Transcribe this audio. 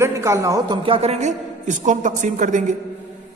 निकालना हो तो हम क्या करेंगे, इसको हम तकसीम कर देंगे।